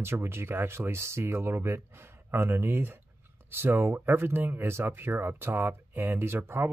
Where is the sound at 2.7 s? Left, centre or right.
Right.